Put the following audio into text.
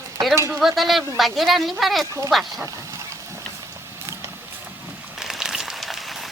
এরকম ডুবো তেলে বাজিয়ে রানলি পারে খুব আস্বাদ হয়।